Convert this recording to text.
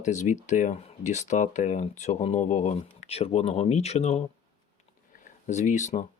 Звідти дістати цього нового червоного міченого, звісно.